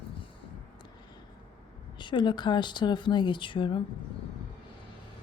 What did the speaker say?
Şöyle karşı tarafına geçiyorum.